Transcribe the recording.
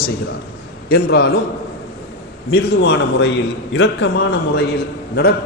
செய்கிறார். என்றாலும் மிருதுவான முறையில், இரக்கமான முறையில்.